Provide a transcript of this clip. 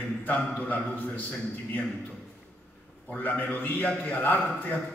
Alimentando la luz del sentimiento, por la melodía que al arte.